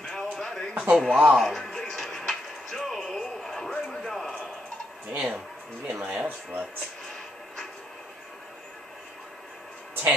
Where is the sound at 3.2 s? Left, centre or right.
Centre.